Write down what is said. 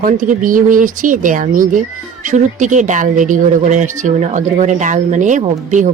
থেকে বিয়ে হয়ে এসেছি যে আমি যে শুরুর থেকে ডাল রেডি করে করে আসছি, মানে ওদের ঘরে ডাল মানে হবে।